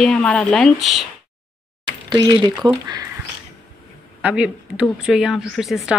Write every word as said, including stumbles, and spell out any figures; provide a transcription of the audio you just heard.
ये हमारा लंच। तो ये देखो अभी धूप जो यहाँ पे फिर से स्टार्ट।